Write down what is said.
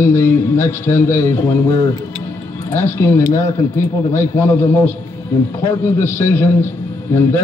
In the next 10 days when we're asking the American people to make one of the most important decisions in their